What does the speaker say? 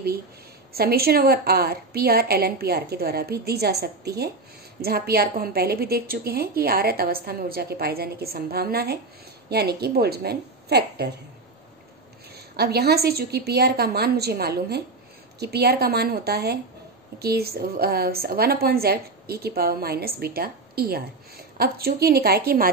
भी summation over R P R ln P R के द्वारा भी दी जा सकती है, जहां PR को हम पहले भी देख चुके हैं कि आरत अवस्था में ऊर्जा के पाए जाने की संभावना है, यानी कि बोल्ट्जमैन फैक्टर है। अब यहाँ से चूंकि PR का मान मुझे मालूम है कि PR का मान होता है कि 1/Z e की power minus beta ER। अब चूंकि निकाय के